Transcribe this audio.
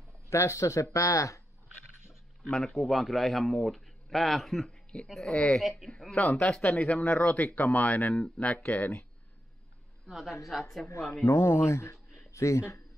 Tässä se pää. Mä kuvaan kyllä ihan muut. Pää on, ei. Se on tästä niin semmonen rotikkamainen näkee. Niin. No, tän saat sen huomioon. Noin. Siinä.